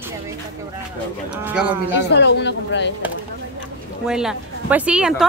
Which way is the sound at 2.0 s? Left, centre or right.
Left.